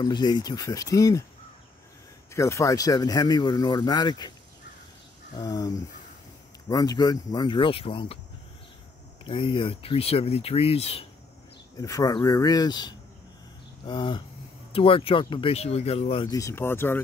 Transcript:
Number's 8215. It's got a 5.7 Hemi with an automatic. Runs good, runs real strong. Okay, 373s in the front rear ears. It's a work truck, but basically got a lot of decent parts on it.